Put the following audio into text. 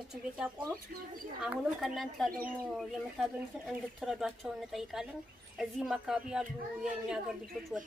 ቤት ያቆሙት። አሁንም ከእናንተ ደግሞ የምታገኙትን እንድትረዷቸው እንጠይቃለን። እዚህም አካባቢ ያሉ የእኛ ሀገር ልጆች።